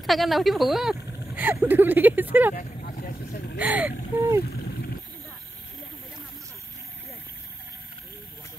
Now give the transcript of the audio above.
गानना फैबावो दुब्लि गेजेराव।